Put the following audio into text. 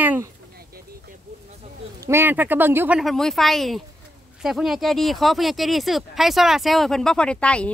น แม่นเพิ่นก็เบิ่งอยู่เพิ่นบ่มีไฟ แต่ผู้ใหญ่ใจดี ขอผู้ใหญ่ใจดีซื้อไฟโซลาร์เซลล์ให้เพิ่นบ่พอได้ไต้นี่